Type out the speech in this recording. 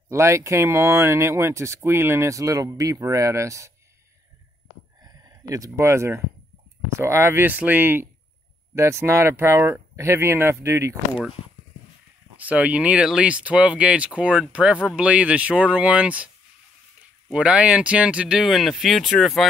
Light came on and it went to squealing its little beeper at us. Its buzzer. So obviously that's not a power heavy enough duty cord. So you need at least 12 gauge cord, preferably the shorter ones. What I intend to do in the future, if I